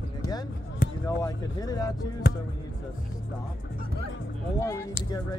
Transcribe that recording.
Again, you know I could hit it at you, so we need to stop. Or we need to get ready.